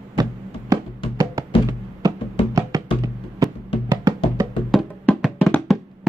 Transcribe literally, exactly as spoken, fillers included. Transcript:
(no speech)